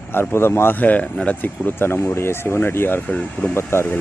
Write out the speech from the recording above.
அற்புதமாக நடத்தி கொடுத்த நம்முடைய சிவனடியார்கள் குடும்பத்தார்களுக்கு.